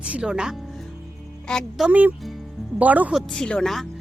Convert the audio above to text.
ছিল না, একদমই বড় হচ্ছিল না।